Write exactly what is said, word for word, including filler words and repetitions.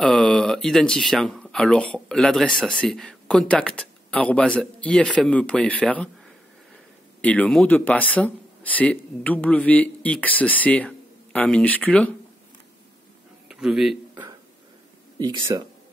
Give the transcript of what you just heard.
Euh, identifiant, alors l'adresse c'est contact arobase i f m e point f r et le mot de passe c'est W X C en minuscule, W X.